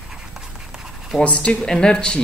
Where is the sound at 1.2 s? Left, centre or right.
Left.